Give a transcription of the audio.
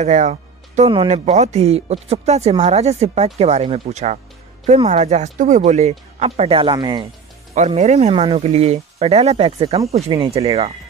गया तो उन्होंने बहुत ही उत्सुकता से महाराजा से पैग के बारे में पूछा। फिर महाराजा हंसते हुए बोले, आप पटियाला में हैं और मेरे मेहमानों के लिए पटियाला पैग से कम कुछ भी नहीं चलेगा।